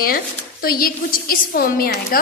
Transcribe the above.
हैं तो ये कुछ इस फॉर्म में आएगा।